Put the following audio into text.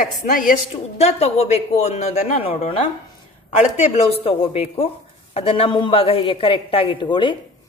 ಟಕ್ಸ್ನ ಎಷ್ಟು ಉದ್ದ ತಗೋಬೇಕು ಅನ್ನೋದನ್ನು ನೋಡೋಣ. ಅಳತೆ ಬ್ಲೌಸ್ ತಗೋಬೇಕು. ಅದನ್ನು ಮುಂಭಾಗ ಹೀಗೆ ಕರೆಕ್ಟಾಗಿ ಇಟ್ಕೊಳ್ಳಿ.